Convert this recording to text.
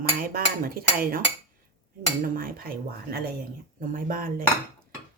ไม้บ้านเหมือนที่ไทยเนาะ ไม่เหมือนหน่อไม้ไผ่หวานอะไรอย่างเงี้ยหน่อไม้บ้านเลย